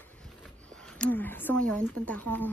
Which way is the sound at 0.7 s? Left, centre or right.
Centre.